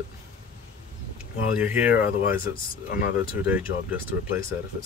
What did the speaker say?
While you're here, otherwise it's another 2-day job just to replace that if it